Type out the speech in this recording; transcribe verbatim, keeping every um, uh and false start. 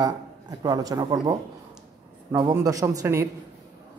একটু আলোচনা করব নবম দশম শ্রেণীর।